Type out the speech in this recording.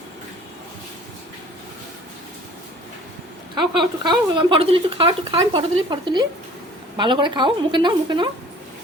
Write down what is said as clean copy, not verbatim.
খাও খাও, একটু খাও, আমি ফটো তুলি, একটু খাও, একটু খাও, আমি ফটো তুলি, ফটো তুলি। ভালো করে খাও, মুখে নাও, মুখে নাও।